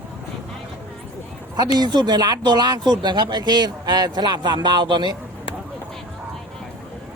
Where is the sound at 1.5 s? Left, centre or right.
Right.